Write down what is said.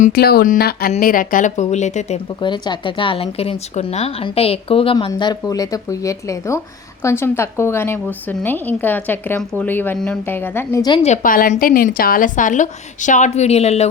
ఇంట్లో ఉన్న అన్ని రకాల పువ్వులు అయితే తెంపుకొని చక్కగా అలంకరించుకున్నా. అంటే ఎక్కువగా మందార పువ్వులు అయితే పుయ్యట్లేదు, కొంచెం తక్కువగానే పూస్తున్నాయి. ఇంకా చక్రం పూలు ఇవన్నీ ఉంటాయి కదా. నిజం చెప్పాలంటే నేను చాలాసార్లు షార్ట్ వీడియోలలో.